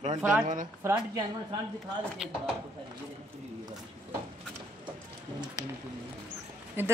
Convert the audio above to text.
Front genuine, front दिखा देते हैं थोड़ा आपको। ये देखिए, खुली हुई है गाड़ी। इधर।